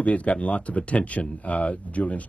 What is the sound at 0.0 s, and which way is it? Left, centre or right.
Speech, left.